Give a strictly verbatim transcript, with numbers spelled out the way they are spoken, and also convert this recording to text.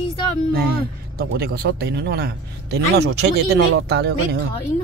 Nè, tao có thể có số tiền nữa nó nè, tiền nó số chết thì nó lo ta luôn cái này.